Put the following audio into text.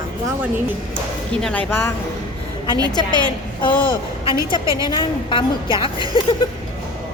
ว่าวันนี้กินอะไรบ้าง อันนี้จะเป็นไอ้นั่นปลาหมึกยักษ์